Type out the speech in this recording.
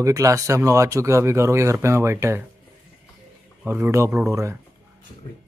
अभी क्लास से हम लोग आ चुके हैं, अभी घरों के घर पे मैं बैठा है और वीडियो अपलोड हो रहा है।